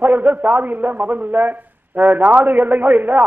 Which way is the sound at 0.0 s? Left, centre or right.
Right.